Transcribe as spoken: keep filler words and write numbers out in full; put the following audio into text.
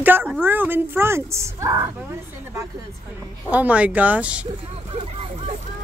Got room in front. I want to sit in the back because it's funny. Oh my gosh.